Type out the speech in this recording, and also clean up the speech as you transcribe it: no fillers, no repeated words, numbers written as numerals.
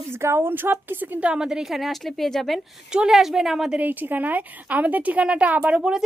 Gown সব কিছু কিন্তু আমাদের এখানে আসলে পেয়ে যাবেন। চলে আসবেন আমাদের এই ঠিকানায়। আমাদের ঠিকানাটা আবারও বলে।